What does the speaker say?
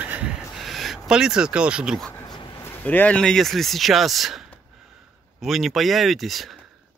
Полиция сказала, что, друг, реально, если сейчас вы не появитесь,